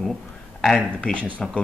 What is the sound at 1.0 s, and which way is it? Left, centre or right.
Speech, left.